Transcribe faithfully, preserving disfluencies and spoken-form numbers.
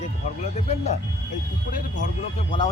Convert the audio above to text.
যে ঘরগুলো দেখবেন না, এই উপরের ঘরগুলোকে বলা।